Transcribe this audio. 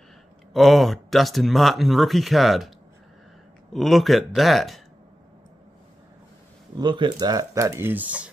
Oh, Dustin Martin rookie card. Look at that. Look at that. That is